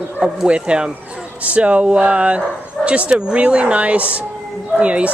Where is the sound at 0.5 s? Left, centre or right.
Right.